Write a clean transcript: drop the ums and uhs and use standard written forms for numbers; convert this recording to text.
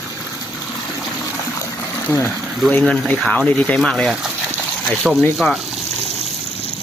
ดูไอ้เงินไอ้ขาวนี่ดีใจมากเลยอะ ไอ้ส้มนี่ก็